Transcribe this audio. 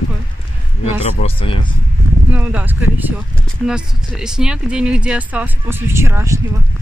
Ветра просто нет. Ну да, скорее всего. У нас тут снег где-нигде остался после вчерашнего.